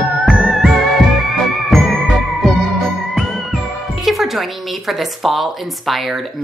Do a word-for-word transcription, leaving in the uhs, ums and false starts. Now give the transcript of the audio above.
Thank you for joining me for this fall-inspired